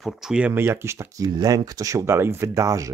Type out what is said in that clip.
Poczujemy jakiś taki lęk, co się dalej wydarzy.